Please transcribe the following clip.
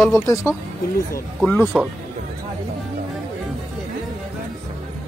बोलते हैं इसको? कुल्लू शॉल। कुल्लू शॉल।